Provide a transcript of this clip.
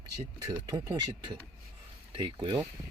시트, 통풍 시트 돼 있고요.